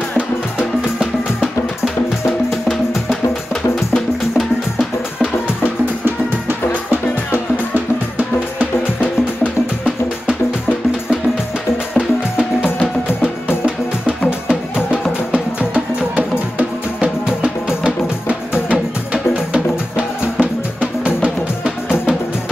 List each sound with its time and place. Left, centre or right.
2.5 s music: centre
7.7 s music: right
14.5 s music: centre
17.0 s music: centre
19.5 s music: right